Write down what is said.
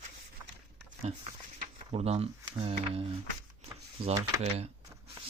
Heh. Buradan zarf ve